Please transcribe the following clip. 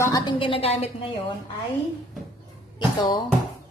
Ang ating ginagamit ngayon ay ito.